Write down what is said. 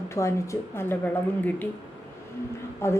അധ്വാനിച്ച് നല്ല വിളവും കിട്ടി. അത്.